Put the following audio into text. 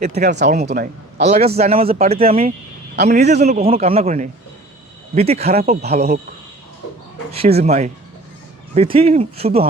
এর থেকে আর চাওয়ার মতো নাই। আল্লাহর কাছে জায়নামাজের পাড়িতে আমি নিজের জন্য কখনো কান্না করিনি। বিথি খারাপ হোক ভালো হোক, she is my Bithi শুধু।